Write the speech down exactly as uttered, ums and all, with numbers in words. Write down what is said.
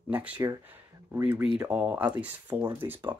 Next year, reread all, at least four of these books.